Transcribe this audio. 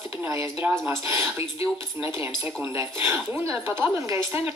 Pastiprinājies brāzmās līdz 12 metriem sekundē. Un patlaban gaisa temperatūra.